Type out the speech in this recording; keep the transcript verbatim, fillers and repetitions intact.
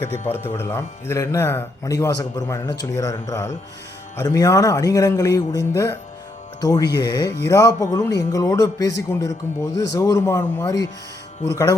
பார்த்து விடலாம். இதில் என்ன மணிவாசக பெருமான் என்ன சொல்கிறார் என்றால், அருமையான அணிகலன்களை உடைந்த தோழியே, இரா பகலும் நீ எங்களோடு பேசி கொண்டிருக்கும் போது சிவபெருமான் மாதிரி ஒரு கடவுள்.